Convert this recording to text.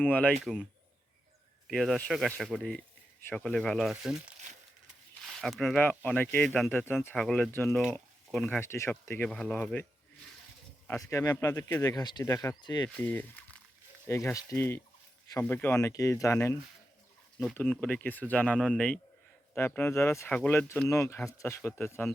আলাইকুম প্রিয় দর্শক, আশা করি সকলে ভালো আছেন। আপনারা অনেকেই জানতে চান ছাগলের জন্য কোন ঘাসটি সবথেকে ভালো হবে। আজকে আমি আপনাদেরকে যে ঘাসটি দেখাচ্ছি, এই ঘাসটি সম্পর্কে অনেকেই জানেন, নতুন করে কিছু জানানোর নেই। তাই আপনারা যারা ছাগলের জন্য ঘাস চাষ করতে চান।